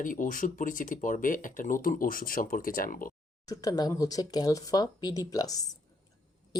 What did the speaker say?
ওষুধ পরিচিতি পর্বে একটা নতুন ওষুধ সম্পর্কে জানবো। ওষুধটার নাম হচ্ছে ক্যালফা পিডি প্লাস।